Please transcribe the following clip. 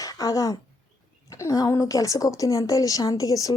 ಆಗ ಅವನು ಕೆಲ್ಸಕ್ಕೆ ಹೋಗ್ತೀನಿ ಅಂತ ಇಲ್ಲಿ ಶಾಂತಿಗೆ ಸುಳ್ಳು.